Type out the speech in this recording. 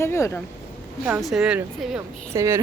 Seviyorum. Tamam, seviyorum. Seviyormuş. Seviyorum.